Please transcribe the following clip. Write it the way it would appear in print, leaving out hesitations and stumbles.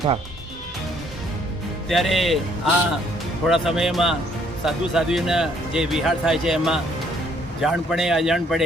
ત્યારે આ થોડા સમયમાં સાધુ સાધ્વીના જે વિહાર થાય છે એમાં જાણપણે અજાણપણે.